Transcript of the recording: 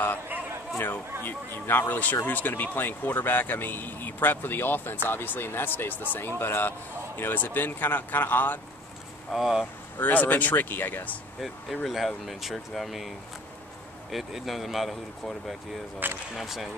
You're not really sure who's going to be playing quarterback. I mean, you prep for the offense, obviously, and that stays the same. But, has it been kind of odd? Or has it been tricky, I guess? It really hasn't been tricky. I mean, it doesn't matter who the quarterback is or, you know what I'm saying,